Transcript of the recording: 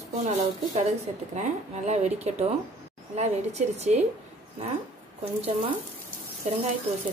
Spoon அளவுக்கு கடுகு சேர்த்துக்கிறேன். நல்லா வெடிக்கட்டும். நல்லா வெடிச்சிருச்சு. நான் கொஞ்சமாக பெருங்காயத்தூள்.